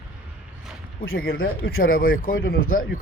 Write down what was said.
Bu şekilde 3 arabayı koyduğunuzda.